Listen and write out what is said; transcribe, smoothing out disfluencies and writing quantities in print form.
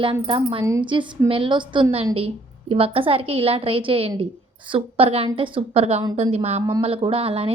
ఇల్లంతా మంచి స్మెల్ వస్తుందండి. ఈ ఒక్కసారికి ఇలా ట్రై చేయండి. సూపర్గా అంటే సూపర్గా ఉంటుంది. మా అమ్మమ్మలు కూడా అలానే.